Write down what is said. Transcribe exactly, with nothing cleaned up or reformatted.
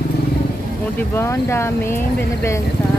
O, diba? Ang dami binibenta.